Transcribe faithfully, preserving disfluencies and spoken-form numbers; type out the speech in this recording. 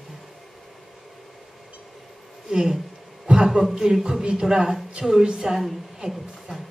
예, 과거길 굽이 돌아 주울산 해국산.